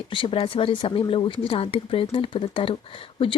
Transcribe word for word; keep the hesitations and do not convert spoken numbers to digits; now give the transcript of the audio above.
వృషభ రాశి వారి సమయంలో ఊహించిన ఆర్థిక ప్రయోజనాలు పొందుతారు. ఉద్యోగ.